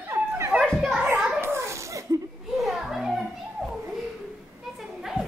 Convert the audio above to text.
Oh, she got her other one. That's a nice.